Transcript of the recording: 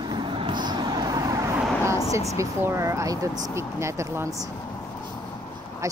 Since before I don't speak Netherlands. I